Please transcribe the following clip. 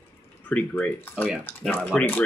Pretty great. Oh yeah, no, I love it. Pretty great.